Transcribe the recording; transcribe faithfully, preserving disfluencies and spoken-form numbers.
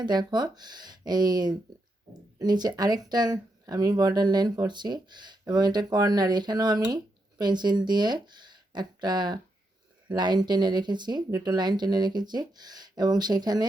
দেখো, এই নিচে আরেকটা আমি বর্ডার লাইন করছি এবং এটা কর্নার, এখানেও আমি পেন্সিল দিয়ে একটা লাইন টেনে রেখেছি, দুটো লাইন টেনে রেখেছি এবং সেখানে।